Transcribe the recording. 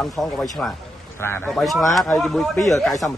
ថងក៏វាយឆ្លាត ឆ្លាត ក៏វាយឆ្លាតហើយជាមួយពីរកាយសម្